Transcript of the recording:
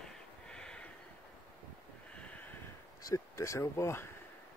Sitten se on vaan.